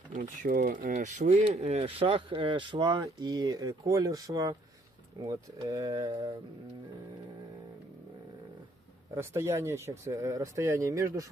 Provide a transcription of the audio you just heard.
От що шви, шаг шва і колір шва. От, расстояние, чи як це, расстояние між.